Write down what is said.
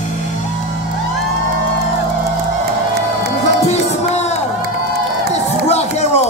Peace man! This rock and roll.